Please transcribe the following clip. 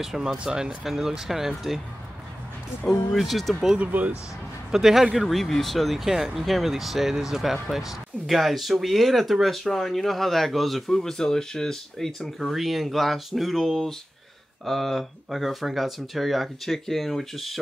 From outside, and it looks kind of empty. Oh, it's just the both of us. But they had good reviews, so you can't really say this is a bad place. Guys, so we ate at the restaurant. You know how that goes. The food was delicious. Ate some Korean glass noodles. My girlfriend got some teriyaki chicken, which was so